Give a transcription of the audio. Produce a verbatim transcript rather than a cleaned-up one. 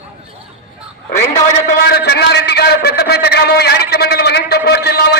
రెండవ జత వారు చెన్నారెడ్డి గారు, పెద్దపేట గ్రామం, యాడికి మండలం, అనంతపూర్ జిల్లా.